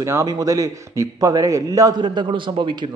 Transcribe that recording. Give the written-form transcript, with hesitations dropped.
Tsunami മുതൽ Nipah വരെ എല്ലാ ദുരന്തങ്ങളും സംഭവിക്കുന്നു.